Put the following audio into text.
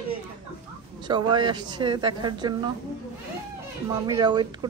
সবাই আসছে দেখার জন্য, মামিরা ওয়েট।